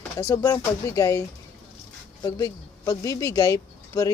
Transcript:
Sa sobrang pagbibigay.